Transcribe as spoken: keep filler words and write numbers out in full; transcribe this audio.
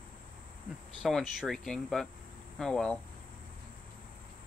Someone's shrieking, but oh well.